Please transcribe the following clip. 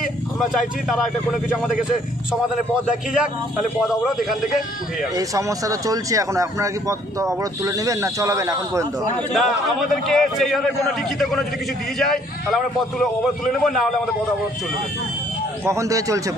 আমরা চাইছি তারা একটা কোনো কিছু আমাদের কাছে সমাধানের পথ দেখিয়ে যাক, তাহলে পথ অবরোধ এখান থেকে উঠে যাবে। এই সমস্যাটা চলছে এখন, আপনারা কি পথ অবরোধ তুলে নেবেন না চলাবেন এখন পর্যন্ত? না, আমাদেরকে সেইভাবে কোনো লিখিত কোনো যদি কিছু দিয়ে যায় তাহলে আমরা পথ অবরোধ তুলে নেবো, না হলে আমাদের পথ অবরোধ চলবে। কখন থেকে চলছে?